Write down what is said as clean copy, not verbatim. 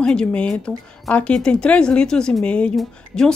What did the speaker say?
Rendimento. Aqui tem 3,5 litros de um.